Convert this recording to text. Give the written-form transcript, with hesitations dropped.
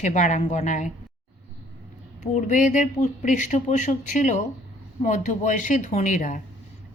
বারাঙ্গনায়। পূর্বে এদের পৃষ্ঠপোষক ছিল মধ্যবয়সী ধনীরা।